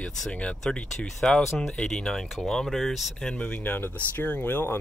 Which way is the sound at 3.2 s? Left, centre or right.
Centre.